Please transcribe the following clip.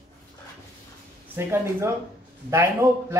Second is a.